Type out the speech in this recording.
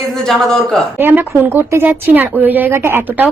জানা দরকার। আমরা খুন করতে যাচ্ছি না, ওই জায়গাটা এতটাও।